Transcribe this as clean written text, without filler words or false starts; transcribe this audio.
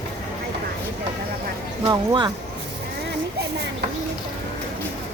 ให้ขายแต่สารพัด น้องงัว มีไก่บ้านมีจ้า